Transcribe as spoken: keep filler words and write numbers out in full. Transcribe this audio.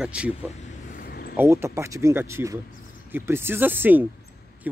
A outra parte vingativa, que precisa sim.